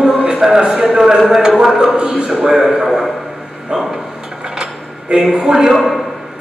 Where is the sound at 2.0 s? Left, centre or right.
Right.